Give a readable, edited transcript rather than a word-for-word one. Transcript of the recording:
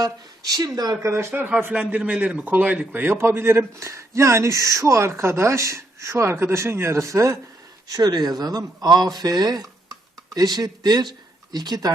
Şimdi arkadaşlar harflendirmelerimi kolaylıkla yapabilirim. Yani şu arkadaş, şu arkadaşın yarısı, şöyle yazalım. AF eşittir 2 tane.